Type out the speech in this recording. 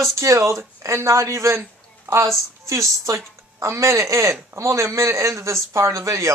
Was killed, and not even like a minute in. I'm only a minute into this part of the video.